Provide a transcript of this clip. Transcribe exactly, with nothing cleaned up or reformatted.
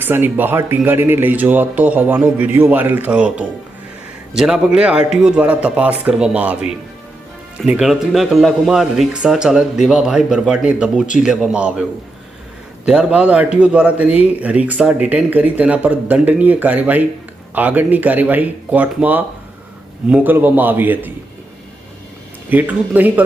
રિક્ષાની બહાર ટીંગાડીને લઈ જવાતો હોવાનો વિડીયો વાયરલ થયો હતો, જેના પગલે આરટીઓ દ્વારા તપાસ કરવામાં આવી અને ગણતરીના કલાકોમાં રિક્ષા ચાલક દેવાભાઈ ભરવાડને દબોચી લેવામાં આવ્યો. ત્યારબાદ આરટીઓ દ્વારા તેની રિક્ષા ડિટેન કરી તેના પર દંડનીય કાર્યવાહી, આગળની કાર્યવાહી કોર્ટમાં મોકલવામાં આવી હતી. એટલું જ નહીં.